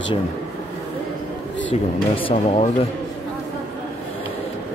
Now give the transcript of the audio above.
Sigurno ne samo ovde.